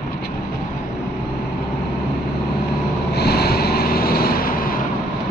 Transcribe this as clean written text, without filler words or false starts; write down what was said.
(no speech)